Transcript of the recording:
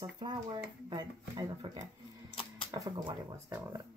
A flower, but I don't forget. I forgot what it was though.